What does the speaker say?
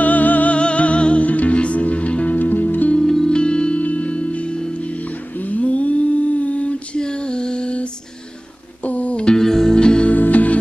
Muchas horas.